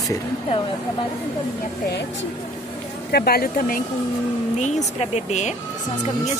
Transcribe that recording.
Feira. Então, eu trabalho com caminha pet, trabalho também com ninhos para bebê, são as caminhas.